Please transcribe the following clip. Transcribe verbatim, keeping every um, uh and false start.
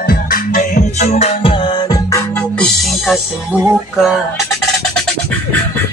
Cuma ngana tunggu pusing kasih muka.